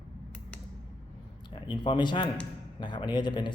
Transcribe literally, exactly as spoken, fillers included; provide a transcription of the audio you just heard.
Information นะครับ อันนี้ก็จะเป็นใน